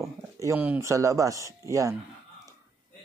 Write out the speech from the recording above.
Yung sa labas, yan.